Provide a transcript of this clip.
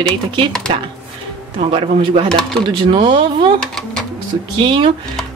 Direito aqui? Tá. Então agora vamos guardar tudo de novo. O suquinho.